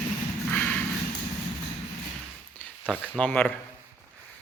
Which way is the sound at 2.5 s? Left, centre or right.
Left.